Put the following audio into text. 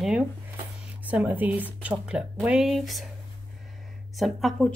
New. Some of these chocolate waves, some apple